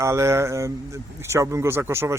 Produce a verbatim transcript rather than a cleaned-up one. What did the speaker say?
Ale em, chciałbym go zakoszować.